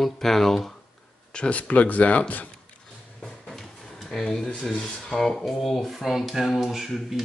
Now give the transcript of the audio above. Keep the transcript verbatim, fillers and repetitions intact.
Panel just plugs out, and this is how all front panels should be.